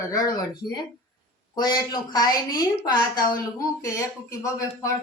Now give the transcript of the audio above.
રડવડીએ કોઈ એટલું ખાય નહીં, પણ આ તો ઓલું શું કે એક ઉકી બબે ફળ.